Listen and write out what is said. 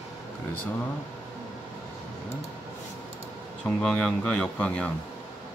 그래서 정방향과 역방향.